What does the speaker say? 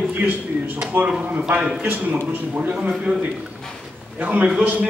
Εκεί στο χώρο που είχαμε βάλει και στο Δημοτικό Συμβούλιο, είχαμε πει ότι έχουμε εκδώσει μια